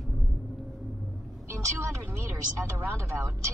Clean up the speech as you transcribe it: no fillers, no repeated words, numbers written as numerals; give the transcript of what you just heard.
In 200 meters at the roundabout, take